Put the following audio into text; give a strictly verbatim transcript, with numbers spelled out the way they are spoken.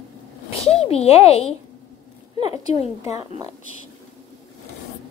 P B A? I'm not doing that much.